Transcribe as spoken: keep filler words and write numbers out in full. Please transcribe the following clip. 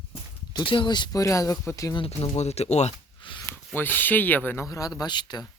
Тут якось порядок потрібно наводити. О! Ось ще є виноград, бачите?